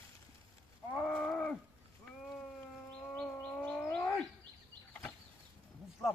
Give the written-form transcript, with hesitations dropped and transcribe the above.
বুঝলাম।